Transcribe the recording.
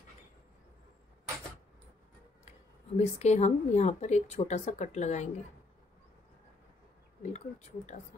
अब इसके हम यहाँ पर एक छोटा सा कट लगाएंगे, बिल्कुल छोटा सा।